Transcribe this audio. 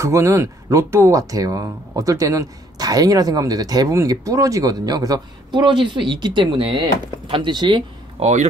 그거는 로또 같아요. 어떨 때는 다행이라 생각하면 돼요. 대부분 이게 부러지거든요. 그래서 부러질 수 있기 때문에 반드시 이렇게.